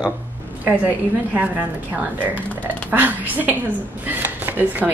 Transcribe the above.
Guys, I even have it on the calendar that Father's Day is coming.